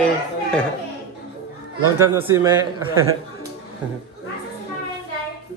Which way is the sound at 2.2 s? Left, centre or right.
Centre.